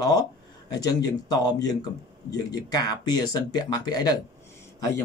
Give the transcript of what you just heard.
អញ្ចឹងយើងតមយើងការពារសិនពាក់ម៉ាស់ពាក់អីទៅហើយ។